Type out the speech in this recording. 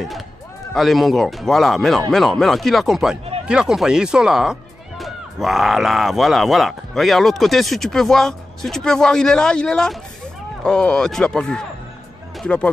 Allez, mon grand. Voilà, maintenant, maintenant, maintenant, qui l'accompagne? Qui l'accompagne? Ils sont là. Hein? Voilà, voilà, voilà. Regarde l'autre côté, si tu peux voir. Si tu peux voir, il est là, il est là. Oh, tu l'as pas vu. Tu l'as pas vu.